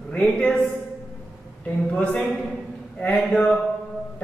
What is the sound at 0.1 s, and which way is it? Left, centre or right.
Speech, centre.